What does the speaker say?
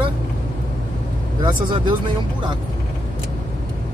Graças a Deus, nenhum buraco.